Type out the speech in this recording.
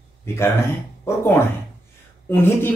विकर्ण है और कोण है। उन्हीं तीनों।